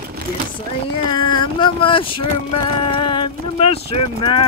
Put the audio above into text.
Yes, I am the Mushroom Man, the Mushroom Man.